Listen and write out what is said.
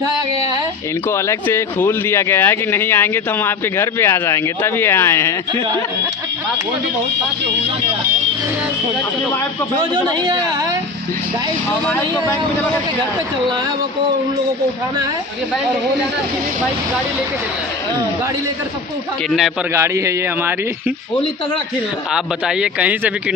उठाया गया है। इनको अलग से एक फूल दिया गया है कि नहीं आएंगे तो हम आपके घर पे आ जाएंगे, तब ये आए हैं। जो जो नहीं आया है गाइस, जो जो नहीं आया है उन लोगों के घर पे चलना है, वो को उन लोगों को उठाना है। और होली भाई की गाड़ी लेके चलना है। हाँ, गाड़ी लेकर सबको उठाना। किडनैपर गाड़ी है ये हमारी। होली तगड़ा खेलना। आप बताइए कहीं से भी।